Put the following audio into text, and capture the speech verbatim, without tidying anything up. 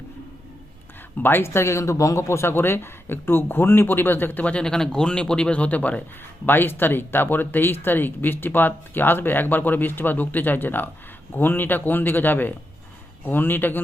বাইশ তারিখে কিন্তু বঙ্গোপসাগরে একটু ঘূর্ণি পরিবেশ দেখতে পাচ্ছেন, এখানে ঘূর্ণি পরিবেশ হতে পারে বাইশ তারিখ। তারপরে তেইশ তারিখ বৃষ্টিপাত কি আসবে? একবার করে বৃষ্টিপাত ঢুকতে চাইছে না। ঘূর্ণিটা কোন দিকে যাবে? ঘূর্ণিটা কিন্তু।